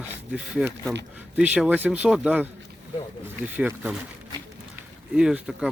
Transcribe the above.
З дефектом. 1800, да? Да. З дефектом. І ось така.